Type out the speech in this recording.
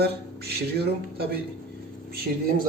Pişiriyorum. Tabi pişirdiğim